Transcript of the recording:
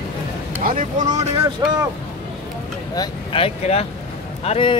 খালি 15 টাকা সব। আরে।